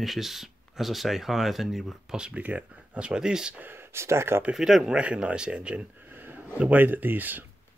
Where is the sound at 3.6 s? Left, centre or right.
Right.